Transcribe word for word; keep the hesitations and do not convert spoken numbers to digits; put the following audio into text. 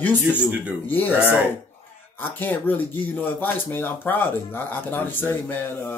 Used, used to do. to do. Yeah, right. So I can't really give you no advice, man. I'm proud of you. I, I can only say, man, uh,